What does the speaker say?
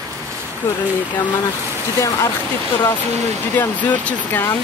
Ko'rinar ekan mana. Juda ham arxitekturasini juda ham zo'r chizgan.